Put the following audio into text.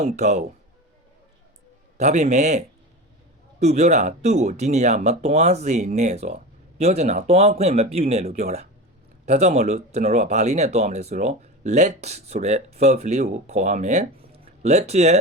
Go. ဒါပေမဲ့သူပြောတာသူ့ကိုဒီနေရာမသွားစေနဲ့ဆိုတော့ပြောချင်တာသွားခွင့်မပြုနဲ့လို့ပြောတာ။ဒါကြောင့်မလို့ကျွန်တော်တို့ကဘာလေးနဲ့သွားမလဲဆိုတော့ let ဆိုတဲ့ verb လေးကိုခေါ်ရမယ်။ Let ရဲ့